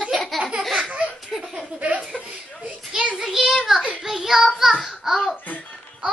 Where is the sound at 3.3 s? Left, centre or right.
Centre.